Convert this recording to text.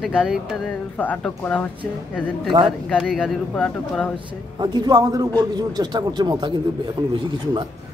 গাড়িটার আটক করা হচ্ছে, এজেন্টের গাড়ির উপর আটক করা হচ্ছে। কিছু আমাদের উপর কিছু চেষ্টা করছে মতা, কিন্তু এখন বেশি কিছু না।